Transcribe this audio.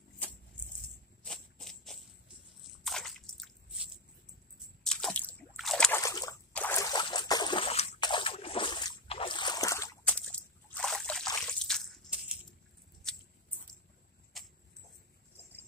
(no speech)